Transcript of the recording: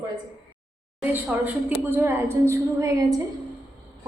সরস্বতী পুজোর আয়োজন শুরু হয়ে গেছে।